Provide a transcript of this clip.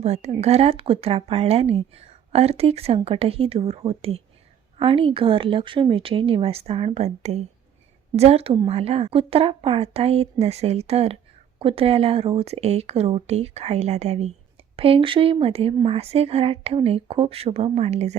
घरात कुत्रा पाळल्याने आर्थिक संकटही दूर होते आणि घर लक्ष्मीचे निवासस्थान बनते. जर तुम्हाला कुत्रा पाळता येत नसेल तर कुत्र्याला रोज एक रोटी खायला द्यावी. फेंगशुईमध्ये मासे घरात ठेवणे खूप शुभ मानले जाते.